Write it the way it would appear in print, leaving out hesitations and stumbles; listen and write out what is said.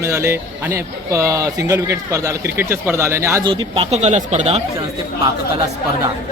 झाले आणि single wicket स्पर्धा आल्या, क्रिकेटच्या स्पर्धा आल्या आणि आज होती पाककला स्पर्धा. असते पाककला स्पर्धा.